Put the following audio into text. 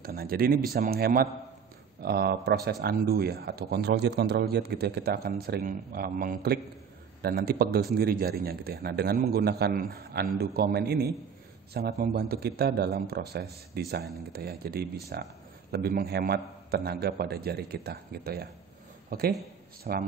Nah, jadi ini bisa menghemat proses undo ya, atau Ctrl Z, Ctrl Z gitu ya. Kita akan sering mengklik dan nanti pegel sendiri jarinya gitu ya. Nah, dengan menggunakan undo command ini sangat membantu kita dalam proses desain gitu ya. Jadi bisa lebih menghemat tenaga pada jari kita gitu ya. Oke, selamat.